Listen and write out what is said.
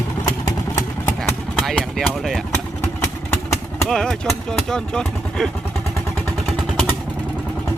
นะไปอย่างเดียวเลยอ่ะ เฮ้ยเฮ้ยชนชนชนชน